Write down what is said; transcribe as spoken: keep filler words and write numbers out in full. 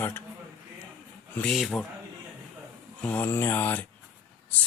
B board, one R.